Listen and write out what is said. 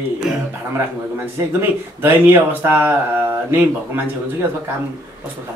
भाडामा राख्नुभएको मान्छे चाहिँ एकदमै दयनीय अवस्था नै भएको मान्छे हुन्छ कि अथवा काम कस्तो खालको?